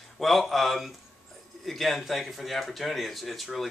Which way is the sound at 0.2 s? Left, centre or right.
Centre.